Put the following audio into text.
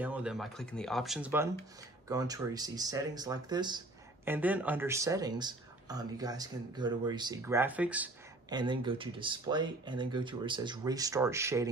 Download them by clicking the options button, going to where you see settings like this, and then under settings, you guys can go to where you see graphics, and then go to display, and then go to where it says restart shading.